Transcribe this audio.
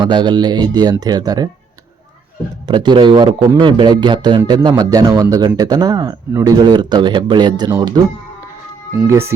ದಾಗಲ್ಲೇ ಇದೆ ಅಂತ ಹೇಳ್ತಾರೆ. ಪ್ರತಿ ರವಿವಾರಕ್ಕೊಮ್ಮೆ ಬೆಳಗ್ಗೆ 10 ಗಂಟೆಯಿಂದ ಮಧ್ಯಾಹ್ನ 1 ಗಂಟೆ ತನಕ ನುಡಿಗಳು ಇರ್ತವೆ ಹೆಬ್ಬಳ್ಳಿ ಅಜ್ಜನವ್ರದ್ದು. ಹಿಂಗೆ.